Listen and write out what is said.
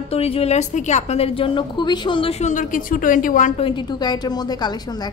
তরি জুয়েলার্স থেকে আপনাদের জন্য খুবই সুন্দর সুন্দর কিছু 21 22 ক্যারেটের মধ্যে কালেকশন।